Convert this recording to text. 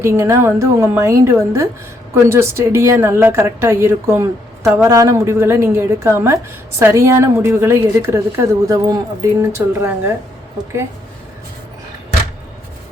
வந்து உங்கள் மைண்டு வந்து கொஞ்சம் ஸ்டெடியாக நல்லா கரெக்டாக இருக்கும். தவறான முடிவுகளை நீங்கள் எடுக்காமல் சரியான முடிவுகளை எடுக்கிறதுக்கு அது உதவும் அப்படின்னு சொல்கிறாங்க. ஓகே.